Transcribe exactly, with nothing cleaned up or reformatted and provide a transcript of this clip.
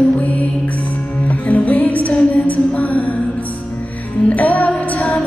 Weeks and weeks turned into months, and every time.